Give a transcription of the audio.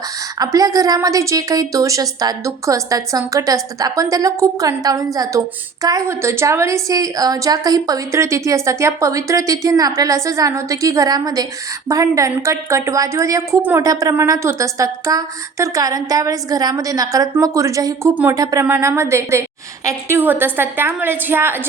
आपल्या घरामध्ये जे काही दोष असतात, दुःख असतात, संकट असतात, आपण त्याला खूप कंटाळून जातो. काय होतं, ज्यावेळेस हे ज्या काही पवित्र तिथी असतात, या पवित्र तिथींना आपल्याला असं जाणवतं की घरामध्ये भांडण, कटकट, वादविवाद या खूप मोठ्या प्रमाणात होत असतात. का? तर कारण त्यावेळेस घरामध्ये नकारात्मक ऊर्जा ही खूप मोठ्या प्रमाणामध्ये ॲक्टिव्ह होत असतात. त्यामुळेच ह्या